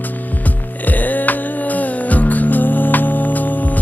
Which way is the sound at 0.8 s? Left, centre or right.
Left.